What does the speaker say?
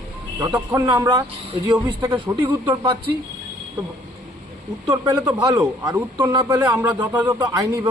যতক্ষণ না আমরা এজি অফিস থেকে সঠিক উত্তর পাচ্ছি, তো উত্তর পেলে তো ভালো, আর উত্তর না পেলে আমরা যথাযথ আইনি।